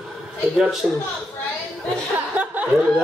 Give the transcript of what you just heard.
We got some.